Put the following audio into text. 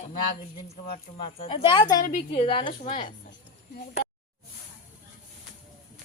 আমি আগের দিনকে একটু মাথা দাও দাও, বিক্রি হয়ে যায় না, সময় আছে।